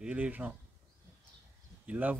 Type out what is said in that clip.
Et les gens. Il a.